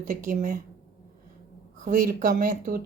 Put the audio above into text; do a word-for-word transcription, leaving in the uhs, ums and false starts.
Такими хвильками тут.